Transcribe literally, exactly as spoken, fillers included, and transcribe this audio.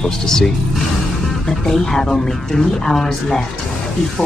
Supposed to see. But they have only three hours left before.